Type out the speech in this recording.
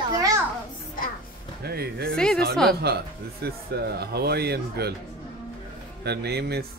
Girls stuff. Hey, See this one. Aloha. This is a Hawaiian girl. Her name is